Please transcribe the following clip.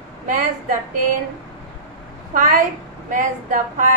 Match the 10, 5 match the 5.